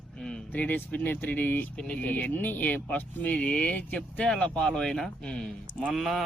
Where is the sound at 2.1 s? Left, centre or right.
Left.